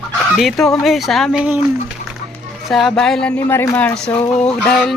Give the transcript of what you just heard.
Dito kami sa amin, sa bahay lang ni Marimar. So, dahil